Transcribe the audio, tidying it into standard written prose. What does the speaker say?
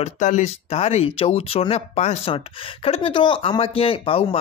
48, ધારી 1465. ખેડૂત મિત્રો, આમાં ક્યાંય ભાવમાં